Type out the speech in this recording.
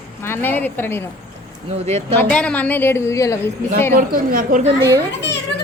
మా అన్నయ్యనే తిత్తాను నేను. నువ్వు తీస్తావు. మధ్యాహ్నం మా అన్నయ్య లేడు వీడియోలో, మిస్ అయినా. నా కొడుకు, నా కొడుకుంది.